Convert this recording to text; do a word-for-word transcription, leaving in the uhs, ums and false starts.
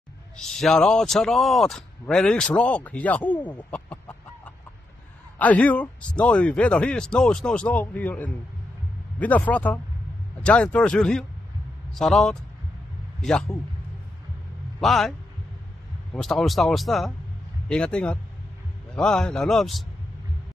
Shout out, shout out! Renix Vlog, Yahoo! I'm here, snowy weather here, snow, snow, snow here in Vilafranca. A giant Ferris wheel here. Shout out, Yahoo! Bye! Kumusta, kumusta, kumusta? Ingat, ingat. Bye bye, love, loves.